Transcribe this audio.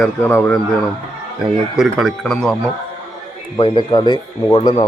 വിദ്യാർത്ഥികൾ അവരെന്ത് ചെയ്യണം, ഞങ്ങൾക്കൊരു കളിക്കണം എന്ന് പറഞ്ഞു. അപ്പോൾ അതിന്റെ കളി മുകളിൽ.